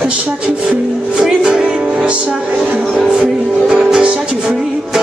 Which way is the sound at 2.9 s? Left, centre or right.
Centre.